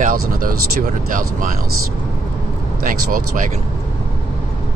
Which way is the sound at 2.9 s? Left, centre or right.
Right.